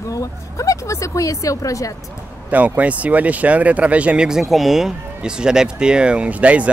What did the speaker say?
Como é que você conheceu o projeto? Então, conheci o Alexandre através de amigos em comum. Isso já deve ter uns 10